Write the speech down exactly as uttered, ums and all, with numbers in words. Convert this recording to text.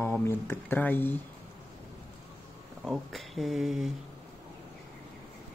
មានទឹកត្រី។ OK។